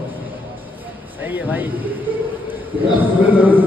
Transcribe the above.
सही है भाई।